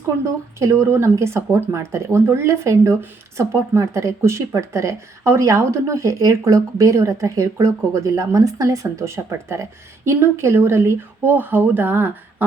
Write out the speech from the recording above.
ಕೊಂಡು ಕೆಲವರು ನಮಗೆ ಸಪೋರ್ಟ್ ಮಾಡ್ತಾರೆ. ಒಂದೊಳ್ಳೆ ಫ್ರೆಂಡು ಸಪೋರ್ಟ್ ಮಾಡ್ತಾರೆ, ಖುಷಿ ಪಡ್ತಾರೆ. ಅವ್ರು ಯಾವುದನ್ನು ಹೇಳ್ಕೊಳ್ಳೋಕೆ, ಬೇರೆಯವ್ರ ಹತ್ರ ಹೇಳ್ಕೊಳ್ಳೋಕೆ ಹೋಗೋದಿಲ್ಲ, ಮನಸ್ಸಿನಲ್ಲೇ ಸಂತೋಷ ಪಡ್ತಾರೆ. ಇನ್ನು ಕೆಲವರಲ್ಲಿ, ಓ ಹೌದಾ?